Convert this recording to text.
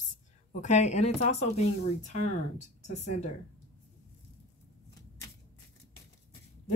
Okay, and it's also being returned to sender.